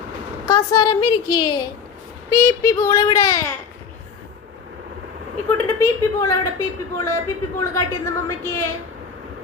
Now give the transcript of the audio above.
കസാരം ഇരിക്കേ. പീപ്പി ബോൾ എവിടെ? ഈ കുട്ടിന്റെ പീപ്പി ബോൾ എവിടെ? പീപ്പി ബോള്, പീപ്പി ബോള് കാട്ടിയെന്ന മമ്മയ്ക്ക്.